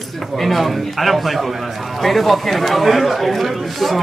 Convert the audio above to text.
And I don't play Pokemon. Beta Volcanic.